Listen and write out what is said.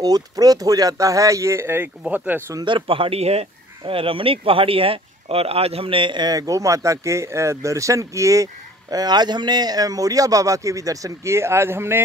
ओतप्रोत हो जाता है। ये एक बहुत सुंदर पहाड़ी है, रमणीक पहाड़ी है। और आज हमने गौ माता के दर्शन किए, आज हमने मोरिया बाबा के भी दर्शन किए, आज हमने।